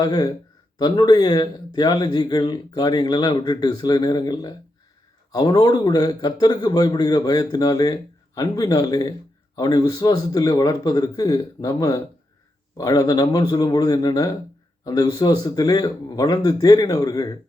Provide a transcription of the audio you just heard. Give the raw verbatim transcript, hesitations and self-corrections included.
தன்னுடைய தியாலஜிக்கல் காரியங்களெல்லாம் விட்டுட்டு சில நேரங்களில் அவனோடு கூட கர்த்தருக்கு பயப்படுகிற பயத்தினாலே, அன்பினாலே அவனை விசுவாசத்தில் வளர்ப்பதற்கு நம்ம, அதை நம்மன்னு சொல்லும் பொழுது என்னென்னா, அந்த விசுவாசத்திலே வளர்ந்து தேறினவர்கள்.